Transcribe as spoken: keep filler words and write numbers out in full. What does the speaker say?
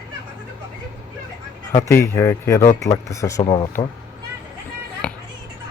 হাতি কে রোদ লাগতেছে সম্ভবত।